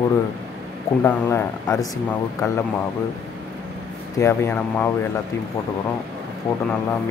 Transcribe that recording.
ஒரு குண்டானில் அரிசி மாவு, கடல மாவு, தேவையான மாவு எல்லாத்தையும் போட்டுக்கிறோம். போட்டு நல்லா.